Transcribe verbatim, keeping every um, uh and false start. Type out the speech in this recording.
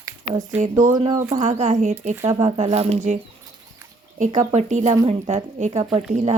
असे दोन भाग आहेत. एका भागाला म्हणजे एका पटीला म्हणतात, एका पटीला.